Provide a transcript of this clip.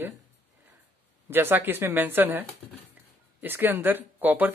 जैसा कि इसमें मेंशन है, इसके अंदर कॉपर।